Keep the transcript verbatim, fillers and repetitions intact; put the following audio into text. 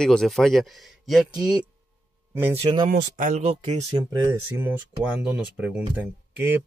Códigos de falla. Y aquí mencionamos algo que siempre decimos cuando nos preguntan qué